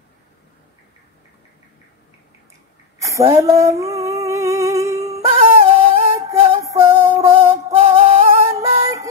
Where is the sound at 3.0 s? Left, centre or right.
Centre.